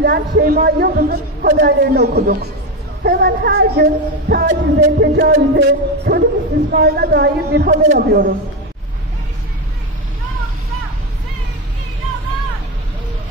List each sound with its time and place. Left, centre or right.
0.0 s speech: right